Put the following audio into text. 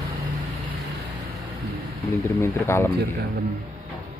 Melintir-melintir kalem. Melintir kalem.